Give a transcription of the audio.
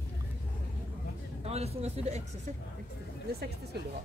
Ja, det stod att det ecstasy. Det 60 skulle det vara.